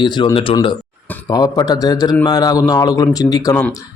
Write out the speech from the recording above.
വന്നിട്ടുണ്ട്. പാവപ്പെട്ട ദരിദ്രന്മാരാകുന്ന ആളുകളും ചിന്തിക്കണം.